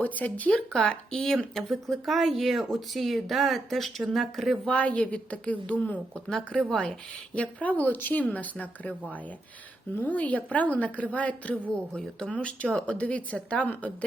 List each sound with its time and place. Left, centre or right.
0.0 s speech: left
0.5 s speech: centre
1.5 s speech: centre
4.7 s a woman's voice: left
6.2 s speech: centre
7.6 s speech: left
9.9 s a woman's voice: left